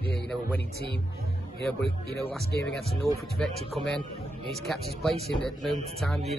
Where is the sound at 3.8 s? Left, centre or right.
Right.